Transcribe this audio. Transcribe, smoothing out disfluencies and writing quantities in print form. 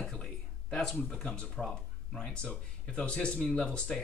That's when it becomes a problem, right? So if those histamine levels stay